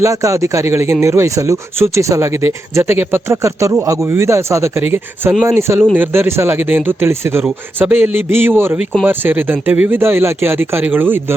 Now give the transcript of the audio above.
ಇಲಾಖಾ ಅಧಿಕಾರಿಗಳಿಗೆ ನಿರ್ವಹಿಸಲು ಸೂಚಿಸಲಾಗಿದೆ. ಜತೆಗೆ ಪತ್ರಕರ್ತರು ಹಾಗೂ ವಿವಿಧ ಸಾಧಕರಿಗೆ ಸನ್ಮಾನಿಸಲು ನಿರ್ಧರಿಸಲಾಗಿದೆ ಎಂದು ತಿಳಿಸಿದರು. ಸಭೆಯಲ್ಲಿ ಬಿಇಒ ರವಿಕುಮಾರ್ ಸೇರಿದಂತೆ ವಿವಿಧ ಇಲಾಖೆಯ ಅಧಿಕಾರಿಗಳು ಇದ್ದರು.